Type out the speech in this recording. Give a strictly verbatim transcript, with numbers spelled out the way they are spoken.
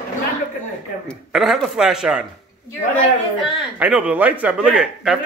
Not look at the camera. I don't have the flash on. Your light is on. I know, but the light's on. But look at after.